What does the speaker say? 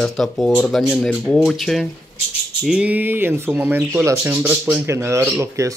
Hasta por daño en el buche. Y en su momento las hembras pueden generar lo que es